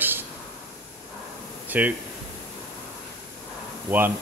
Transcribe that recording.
2, 1.